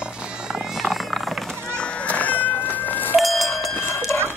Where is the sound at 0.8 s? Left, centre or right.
Centre.